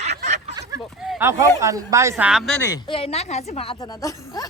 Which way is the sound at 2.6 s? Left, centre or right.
Centre.